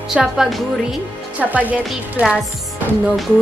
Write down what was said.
Chapaguri, Chapagetti plus Noguri.